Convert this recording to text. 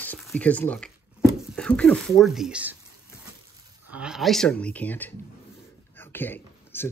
Because look, who can afford these? I certainly can't. Okay, so